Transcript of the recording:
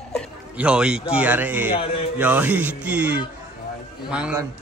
Yo iki areke. Yo iki. Mang.